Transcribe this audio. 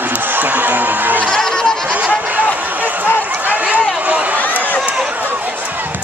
Second down and 9.